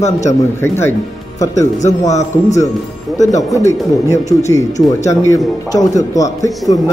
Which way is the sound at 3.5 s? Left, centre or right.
Centre.